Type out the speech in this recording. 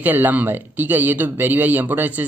है, लंब है, ठीक है। ये तो very very important, इससे।